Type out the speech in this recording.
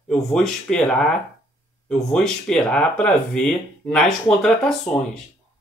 Eu vou esperar para ver nas contratações.